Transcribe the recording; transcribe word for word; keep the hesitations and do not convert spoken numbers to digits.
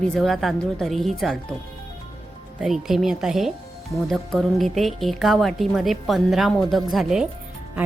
भिजवला तांदूळ तरीही चालतो. तर इथे मी आता हे मोदक करून घेते. एका वाटीमध्ये पंधरा मोदक झाले.